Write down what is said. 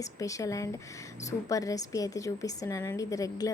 Special and super recipe అయితే చూపిస్తున్నానండి. ఇది రెగ్యులర్.